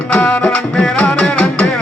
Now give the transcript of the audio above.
நானே நானே நன்னே.